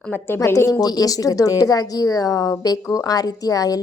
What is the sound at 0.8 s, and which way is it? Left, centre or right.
A woman's voice, left.